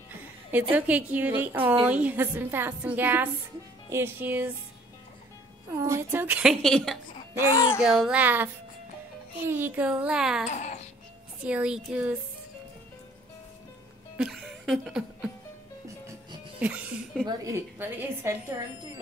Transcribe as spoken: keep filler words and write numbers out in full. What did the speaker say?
It's okay, cutie. Oh, you have some passing gas issues. Oh, it's okay. There you go, laugh. There you go, laugh. Silly goose. Buddy, Buddy's head turned too.